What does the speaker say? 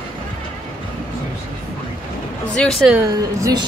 Zeus.